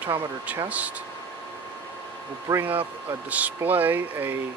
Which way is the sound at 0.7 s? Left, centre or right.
Centre.